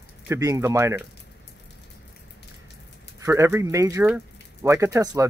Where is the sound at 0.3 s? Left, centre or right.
Centre.